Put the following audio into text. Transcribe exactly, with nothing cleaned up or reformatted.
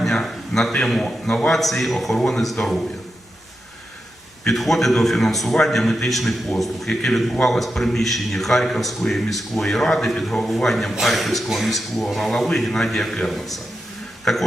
На тему новації охорони здоров'я. Підходи до фінансування медичних послуг, яке відбувалось в приміщенні Харківської міської ради під головуванням Харківського міського голови Геннадія Кернеса. Також